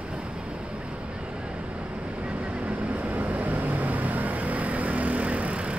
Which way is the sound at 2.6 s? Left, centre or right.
Right.